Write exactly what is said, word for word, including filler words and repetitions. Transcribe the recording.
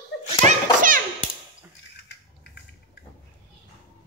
Champ.